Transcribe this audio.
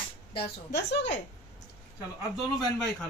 10 हो। 10 हो गए। चलो अब दोनों बहन भाई खा।